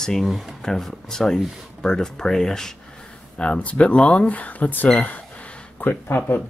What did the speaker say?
Kind of slightly bird of prey-ish. It's a bit long. Let's quick pop up.